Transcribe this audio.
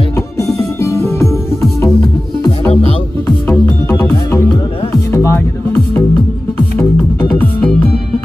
Nó nữa.